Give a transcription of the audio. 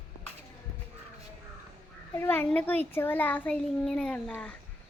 ഒരു മണ്ണ് കുഴിച്ച പോലെ ആ സൈഡിൽ ഇങ്ങനെ കണ്ടാ.